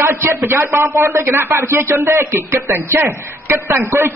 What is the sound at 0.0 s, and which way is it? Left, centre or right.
A man's voice, right.